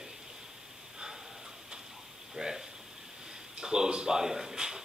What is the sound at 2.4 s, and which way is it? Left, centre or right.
A man's voice, centre.